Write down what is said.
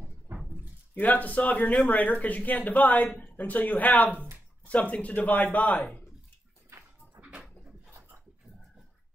You have to solve your numerator because you can't divide until you have something to divide by.